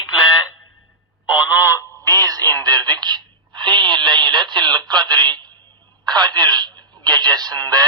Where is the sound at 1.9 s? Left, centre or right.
Right.